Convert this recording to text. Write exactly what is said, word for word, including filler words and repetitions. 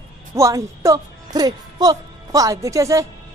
One two three four five देखिए ऐसे।